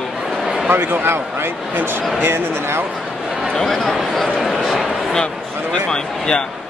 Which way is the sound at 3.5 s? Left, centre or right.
Centre.